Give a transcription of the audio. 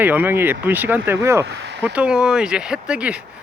여명이 예쁜 시간대고요. 보통은 이제 해 뜨기.